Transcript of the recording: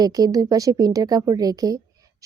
রেখে দুই পাশে প্রিন্টের কাপড় রেখে।